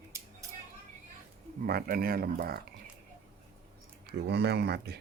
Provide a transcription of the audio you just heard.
มัดอันเนี้ยลำบาก หรือว่าไม่ต้องมัดดิ